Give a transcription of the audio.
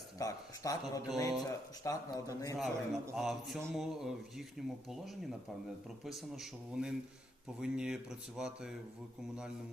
Так, штатна одиниця. Правильно, а в цьому в їхньому положенні, напевне, прописано, що вони повинні працювати в комунальному.